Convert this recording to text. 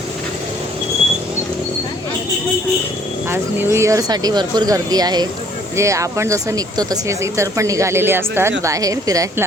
आज न्यू इयरसाठी भरपूर गर्दी आहे. जे आपण जसं निघतो तसेच इतर पण निघालेले असतात बाहेर फिरायला.